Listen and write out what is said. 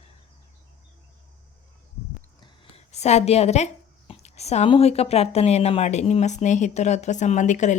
ಸಾಧ್ಯ ಆದರೆ ಸಾಮೂಹಿಕ ಪ್ರಾರ್ಥನೆಯನ್ನು ಮಾಡಿ. ನಿಮ್ಮ ಸ್ನೇಹಿತರು ಅಥವಾ ಸಂಬಂಧಿಕರೆಲ್ಲ.